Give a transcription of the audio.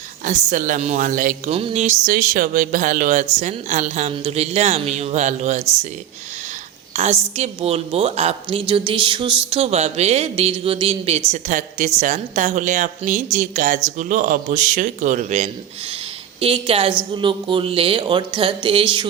আসসালামু আলাইকুম। নিশ্চয়ই সবাই ভালো আছেন। আলহামদুলিল্লাহ, আমিও ভালো আছি। আজকে বলবো, আপনি যদি সুস্থভাবে দীর্ঘদিন বেঁচে থাকতে চান তাহলে আপনি যে কাজগুলো অবশ্যই করবেন। এই কাজগুলো করলে, অর্থাৎ এই